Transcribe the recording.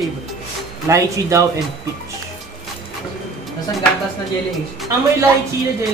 Lychee daw and peach. Nasaan gatas na Jelly Ace? Amoy lychee na jelly.